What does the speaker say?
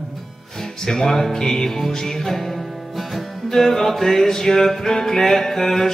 C'est moi qui rougirai devant tes yeux plus clairs que